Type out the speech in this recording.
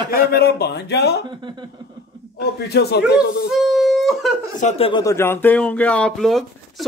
ये मेरा भांजा और पीछे सत्य को तो जानते ही होंगे आप लोग।